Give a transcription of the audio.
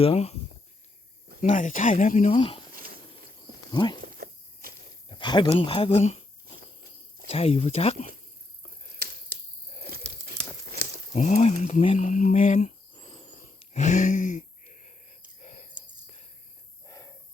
ลือง น่าจะใช่นะพี่น้อง โอ้ย พายเบิงพายเบิง ใช่อยู่ปะจัก โอ้ยมันแมนมันแมน เฮ้ย